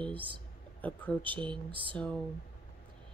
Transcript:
Is approaching, so.